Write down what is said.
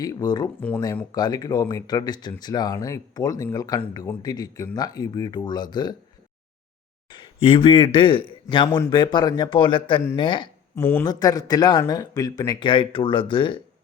വെറും 3.75 കിലോമീറ്റർ ഡിസ്റ്റൻസിലാണ് ഇപ്പോൾ നിങ്ങൾ കണ്ടുകൊണ്ടിരിക്കുന്ന ഈ വീടുള്ളത്. ഈ വീട് ഞാൻ മുൻപേ പറഞ്ഞ പോലെ തന്നെ മൂന്ന് തരത്തിലാണ് വിൽപ്പനയ്ക്കായിട്ടുള്ളത്.